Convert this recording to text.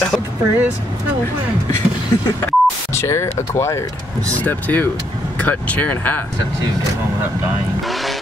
Freeze. No way. Chair acquired. Step 2, cut chair in half. Step 2, get home without dying.